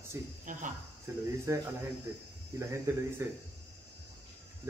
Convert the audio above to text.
Así. Ajá. Se le dice a la gente y la gente le dice.